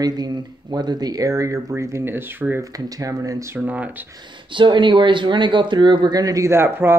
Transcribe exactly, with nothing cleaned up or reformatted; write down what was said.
Breathing, whether the air you're breathing is free of contaminants or not. So anyways, we're gonna go through, we're gonna do that process.